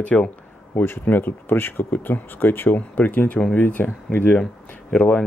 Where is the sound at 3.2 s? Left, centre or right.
Left.